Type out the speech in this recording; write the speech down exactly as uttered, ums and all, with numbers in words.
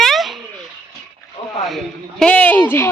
এই যে।